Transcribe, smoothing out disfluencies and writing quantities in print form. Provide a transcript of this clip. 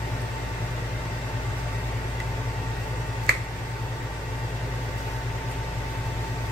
(no speech)